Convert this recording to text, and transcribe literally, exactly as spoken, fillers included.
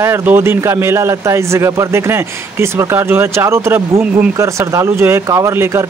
है और दो दिन का मेला लगता है इस जगह पर। देख रहे हैं किस प्रकार जो है चारों तरफ घूम घूम कर श्रद्धालु जो है कांवर लेकर।